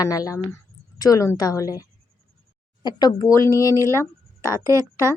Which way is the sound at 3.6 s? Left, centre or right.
Centre.